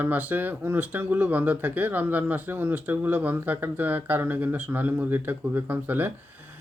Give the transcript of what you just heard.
মাসে অনুষ্ঠানগুলো বন্ধ থাকে। রমজান মাসে অনুষ্ঠানগুলো বন্ধ থাকার কারণে কিন্তু সোনালী মুরগিটা খুবই কম চলে।